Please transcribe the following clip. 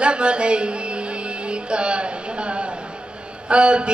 अलैका या।